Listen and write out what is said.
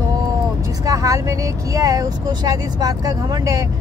तो जिसका हाल मैंने किया है उसको शायद इस बात का घमंड है।